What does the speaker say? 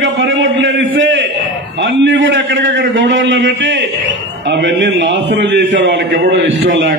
పనిముట్లు ఇస్తే అన్ని కూడా ఎక్కడికక్కడ గోడౌన్లో పెట్టి అవన్నీ నాశనం చేశారు. వాళ్ళకి ఇవ్వడం ఇష్టం లేక.